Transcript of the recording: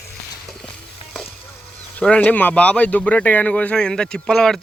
చూడండి మా బాబాయ్ దుబ్బరొట్టె గాని కోసం ఎంత తిప్పలు.